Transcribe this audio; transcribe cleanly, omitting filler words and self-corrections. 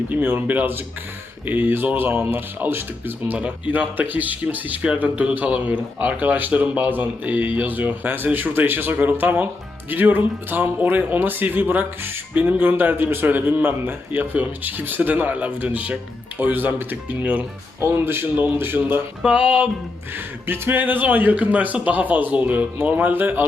Bilmiyorum, birazcık zor zamanlar. Alıştık biz bunlara. İnattaki hiç kimse hiçbir yerden dönüt alamıyorum. Arkadaşlarım bazen yazıyor. Ben seni şurada işe sokarım. Tamam. Gidiyorum. Tamam, oraya ona CV bırak. Benim gönderdiğimi söyle bilmem ne. Yapıyorum. Hiç kimseden hala bir dönüş yok. O yüzden bir tık bilmiyorum. Onun dışında. Aa, bitmeye ne zaman yakınlaşsa daha fazla oluyor. Normalde.